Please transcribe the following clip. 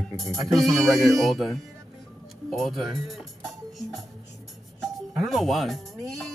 I can listen to reggae all day. All day. I don't know why.